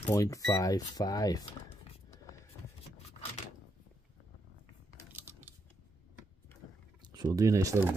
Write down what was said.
0.55. So we'll do a nice little